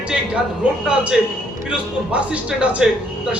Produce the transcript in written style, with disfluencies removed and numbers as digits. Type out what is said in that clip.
যে রোডটা আছে, পিরোজপুর বাস স্ট্যান্ড আছে, তা।